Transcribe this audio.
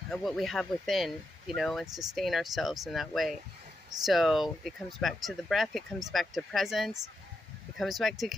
of what we have within, you know, and sustain ourselves in that way. So it comes back to the breath, it comes back to presence, it comes back to